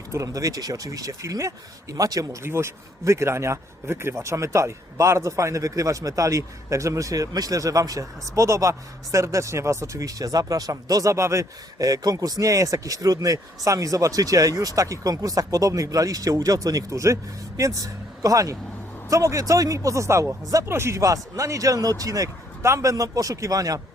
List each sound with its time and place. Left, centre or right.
0.1 s speech: right
2.4 s a man's voice: right
20.7 s speech: right
21.0 s speech: right